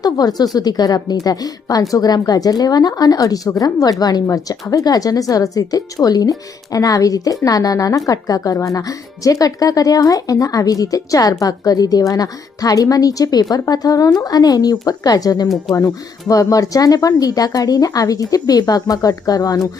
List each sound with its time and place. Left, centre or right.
0.0 s a woman's voice: left